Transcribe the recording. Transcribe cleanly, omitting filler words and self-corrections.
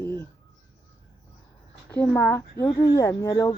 ခင်မာရုတ်တရက်မျက်လုံး